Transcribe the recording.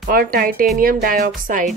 और titanium dioxide.